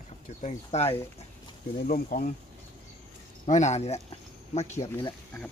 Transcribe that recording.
ครับจุดใต้อยู่ในร่มของ น้อยนานี่แหละ มะเขียบนี่แหละนะครับ